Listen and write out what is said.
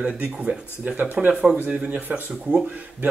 La découverte. C'est-à-dire que la première fois que vous allez venir faire ce cours, eh bien